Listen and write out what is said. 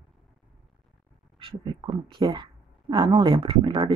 Deixa eu ver como que é. Ah, não lembro. Melhor deixar.